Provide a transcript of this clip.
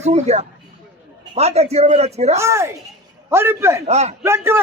உனக்கு மாட்டை அடிச்சுக்கிற மாதிரி அடிச்சுக்கிற. அடிப்பேன், வெட்டுவேன்.